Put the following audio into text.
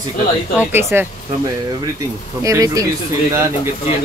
Okay sir. From everything, from 10 Everything. Rupees ಇಂದ ನಿಮಗೆ 300.